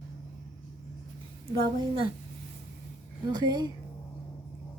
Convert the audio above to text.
Bye-bye na. Okay?